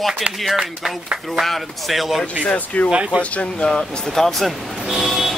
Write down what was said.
Walk in here and go throughout and say hello to people. Can I just ask you a question, Mr. Thompson?